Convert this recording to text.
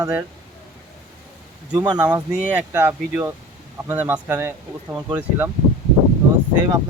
আপনাদের জুমা নামাজ নিয়ে একটা ভিডিও আপনাদের মাঝখানে উপস্থাপন করেছিলাম। তো সেম।